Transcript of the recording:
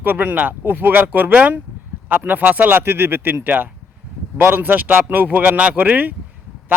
করবেন না, উপকার করবেন, আপনার ফাঁসা লাথি দিবে তিনটা। বরং চেষ্টা আপনি উপকার না করি।